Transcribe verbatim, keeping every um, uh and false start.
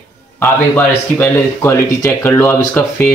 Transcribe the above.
आप एक बार इसकी पहले क्वालिटी चेक कर लो, आप इसका फेस।